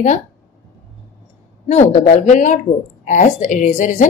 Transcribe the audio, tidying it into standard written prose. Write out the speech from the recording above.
No, the bulb will not go as the eraser is an